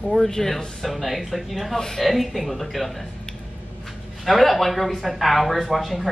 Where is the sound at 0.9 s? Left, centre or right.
Centre.